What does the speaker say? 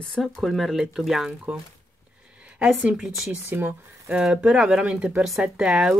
Col merletto bianco. È semplicissimo, però veramente per 7 euro.